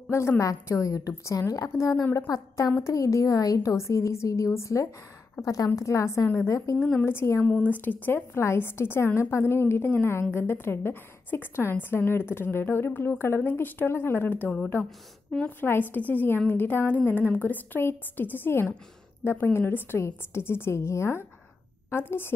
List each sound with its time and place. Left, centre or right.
0.4 s a woman's voice: left
5.4 s a woman's voice: left
5.8 s a woman's voice: left
6.8 s a woman's voice: left
7.4 s a woman's voice: centre
15.6 s a woman's voice: left